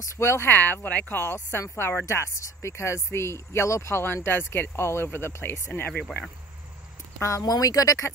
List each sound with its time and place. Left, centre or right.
0.0 s speech: left
4.0 s speech: left
7.2 s speech: left